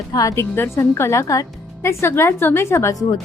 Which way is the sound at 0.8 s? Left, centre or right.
Left.